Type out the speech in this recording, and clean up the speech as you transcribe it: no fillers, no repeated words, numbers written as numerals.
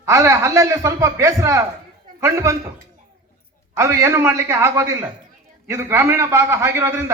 ಆದರೆ ಅಲ್ಲಲ್ಲಿ ಸ್ವಲ್ಪ ಬೇಸರ ಕಂಡು ಬಂತು. ಆದ್ರೆ ಏನು ಮಾಡಲಿಕ್ಕೆ ಆಗೋದಿಲ್ಲ. ಇದು ಗ್ರಾಮೀಣ ಭಾಗ ಆಗಿರೋದ್ರಿಂದ.